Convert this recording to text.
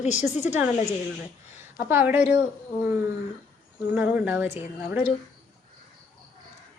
വിശ്വസിച്ചിട്ടാണല്ലോ ചെയ്യുന്നത്. അപ്പോൾ അവിടെ ഒരു ഉണർവുണ്ടാവുക ചെയ്യുന്നത്. അവിടെ ഒരു.